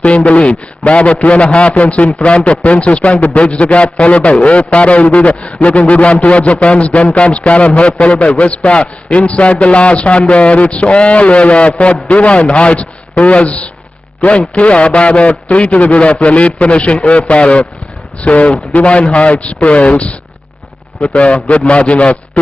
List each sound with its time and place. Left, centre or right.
0.0 s a man's voice: left